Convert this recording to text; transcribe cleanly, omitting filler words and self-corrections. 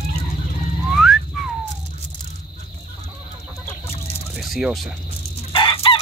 Preciosa.